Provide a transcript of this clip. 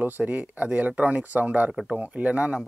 சரி, அது எலக்ட்ரானிக் சவுண்டாக இருக்கட்டும், இல்லைனா நம்ம